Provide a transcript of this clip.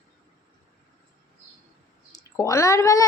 কলার বেলা।